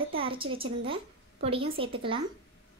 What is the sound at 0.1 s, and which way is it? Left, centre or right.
A woman's voice, centre.